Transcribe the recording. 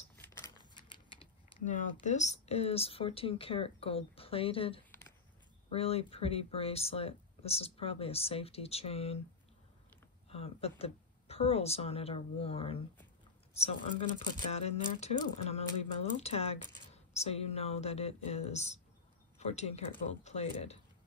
Now this is 14 karat gold plated, really pretty bracelet. This is probably a safety chain, but the pearls on it are worn. So I'm going to put that in there too, and I'm going to leave my little tag so you know that it is 14 karat gold plated.